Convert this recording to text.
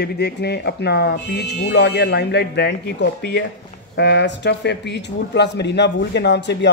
ये भी देख लें, अपना पीच वूल आ गया, लाइमलाइट ब्रांड की कॉपी है, स्टफ है peach wool plus Marina wool के नाम से भी।